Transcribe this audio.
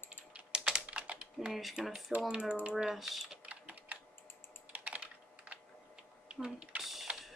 And you're just going to fill in the rest. 1,